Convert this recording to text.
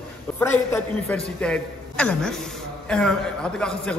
Vrije Tijd Universiteit. LMF. Had ik al gezegd.